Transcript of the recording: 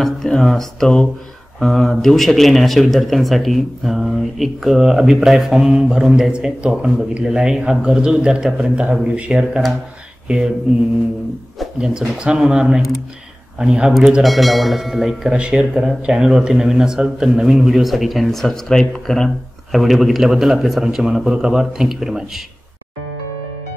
कारणास्तव देऊ शकले नाही अशा विद्यार्थ्यांसाठी एक अभिप्राय फॉर्म भरून द्यायचा आहे, तो आपण बघितलेला आहे. हा गरजू विद्यार्थ्यापर्यंत हा व्हिडिओ शेअर करा, हे ज्यांचं नुकसान होणार नाही. आणि हा व्हिडिओ जर आपल्याला आवडला असेल तर लाईक करा, शेअर करा. चॅनलवरती नवीन असाल तर नवीन व्हिडिओसाठी चॅनल सबस्क्राईब करा. हा व्हिडिओ बघितल्याबद्दल आपल्या सर्वांचे मनपूर्वक आभार. Thank you very much.